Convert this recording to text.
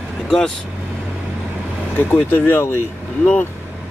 Газ какой-то вялый, но